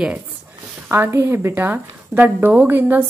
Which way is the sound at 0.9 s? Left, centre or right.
Right.